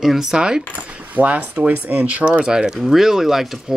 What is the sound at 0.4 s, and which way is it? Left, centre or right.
Speech, right.